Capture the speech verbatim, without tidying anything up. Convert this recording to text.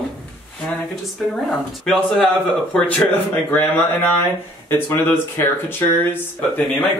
And I could just spin around. We also have a portrait of my grandma and I. It's one of those caricatures, but they made my